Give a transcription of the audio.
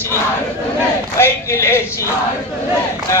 పైకి లేచి.